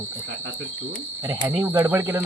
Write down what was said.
अरे ह्यानी गडबड केलं.